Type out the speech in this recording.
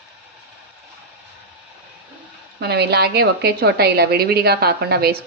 మనం ఇలాగే ఒకే చోట ఇలా విడివిడిగా కాకుండా వేసుకు.